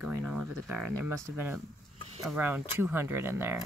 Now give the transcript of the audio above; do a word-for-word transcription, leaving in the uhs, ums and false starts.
Going all over the garden. There must have been a, around two hundred in there.